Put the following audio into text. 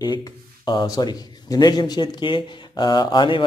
एक, सॉरी, जुनैद जमशेद के आने वाले।